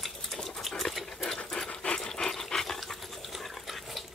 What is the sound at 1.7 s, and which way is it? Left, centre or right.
Dog, left.